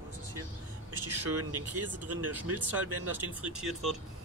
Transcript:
Was ist hier? Richtig schön den Käse drin, der schmilzt halt, wenn das Ding frittiert wird.